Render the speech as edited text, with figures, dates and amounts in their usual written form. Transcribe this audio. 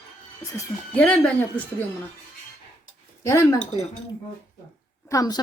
Ses ol. Gene ben yapıştırıyorum buna. Gene ben koyuyorum. Tamam, bu sefer.